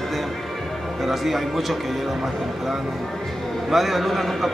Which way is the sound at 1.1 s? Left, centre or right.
Centre.